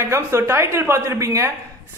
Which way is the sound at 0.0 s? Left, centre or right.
Right.